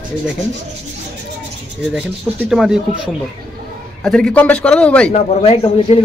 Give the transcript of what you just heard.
এই দেখেন, এই দেখেন, প্রত্যেকটা মাদি খুব সুন্দর। আচ্ছা, কি কম বেশ করা যাবে ভাই? না বড় ভাই, একদম।